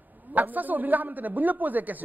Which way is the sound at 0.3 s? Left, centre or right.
Right.